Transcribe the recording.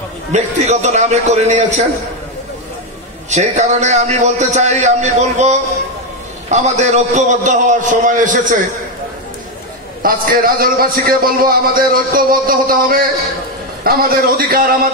ব্যক্তিগত নামে করে নিয়েছেন। সেই কারণে আমি বলতে চাই, আমি বলবো আমাদের ঐক্যবদ্ধ হওয়ার সময় এসেছে। আজকে রাজৈরবাসীকে বলবো আমাদের ঐক্যবদ্ধ হতে হবে, আমাদের অধিকার আমাদের।